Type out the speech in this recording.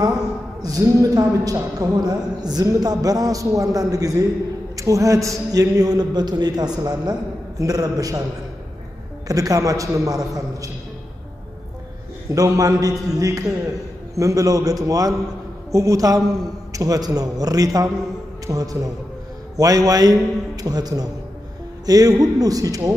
ዝምታ ብቻ ከሆነ ዝምታ በራሱ አንዳንድ ጊዜ ጩኸት የሚሆንበት ሁኔታ ስላለ እንረበሻለን፣ ከድካማችንም ማረፍ አንችልም። እንደውም አንዲት ሊቅ ምን ብለው ገጥመዋል? ውቡታም ጩኸት ነው፣ እሪታም ጩኸት ነው፣ ዋይ ዋይም ጩኸት ነው። ይህ ሁሉ ሲጮህ